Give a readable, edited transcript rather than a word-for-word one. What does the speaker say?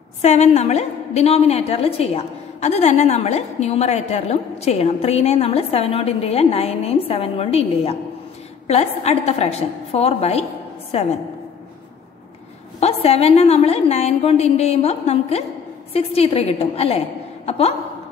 7 നമ്മൾ ഡിനോമിനേറ്ററിൽ ചെയ്യാം. അത് തന്നെ നമ്മൾ ന്യൂമറേറ്ററിലും ചെയ്യണം. 3നെ നമ്മൾ 7 കൊണ്ട് ഇൻറ്റു ചെയ്യുക, 9നെയും 7 കൊണ്ട് ഇൻറ്റു ചെയ്യുക. പ്ലസ് അടുത്ത ഫ്രാക്ഷൻ 4/7. അപ്പോൾ 7നെ നമ്മൾ 9 കൊണ്ട് ഇൻറ്റു ചെയ്യുമ്പോൾ നമുക്ക് 63 കിട്ടും അല്ലേ? അപ്പോൾ